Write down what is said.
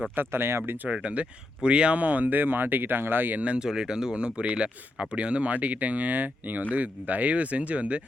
சொட்டத்தலையன் அப்படின்னு சொல்லிட்டு வந்து புரியாமல் வந்து மாட்டிக்கிட்டாங்களா என்னன்னு சொல்லிட்டு வந்து ஒன்றும் புரியல. அப்படி வந்து மாட்டிக்கிட்டேங்க. நீங்கள் வந்து தயவு செஞ்சு வந்து.